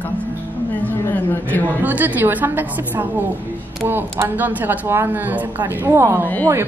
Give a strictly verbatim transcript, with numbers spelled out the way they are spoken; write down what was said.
루즈 디올 삼백십사 호. 오, 완전 제가 좋아하는 색깔이에요. 우와, 우와.